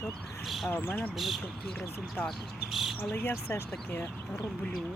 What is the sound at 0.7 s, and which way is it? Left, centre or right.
Speech, left.